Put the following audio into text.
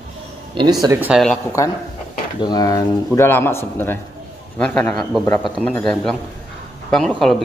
Ini sering saya lakukan dengan udah lama sebenarnya. Cuman karena beberapa teman ada yang bilang, "Bang, lu kalau